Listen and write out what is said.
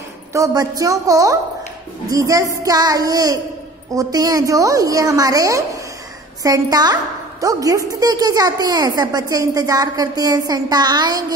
तो बच्चों को जीसस क्या ये होते हैं जो ये हमारे सेंटा, तो गिफ्ट दे के जाते हैं। सब बच्चे इंतजार करते हैं सेंटा आएंगे।